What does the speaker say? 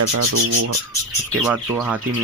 था, तो वो उसके बाद तो हाथ ही नहीं।